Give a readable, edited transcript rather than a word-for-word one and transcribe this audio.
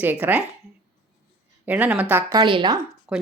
சேர்க்குறேன். ஏன்னா நம்ம தக்காளியெல்லாம் கொஞ்சம்.